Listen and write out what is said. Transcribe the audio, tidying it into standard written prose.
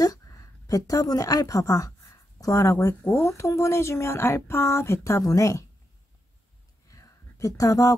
베타분의 알파 bar 구하라고 했고, 통분해주면 알파 베타분의 베타 bar.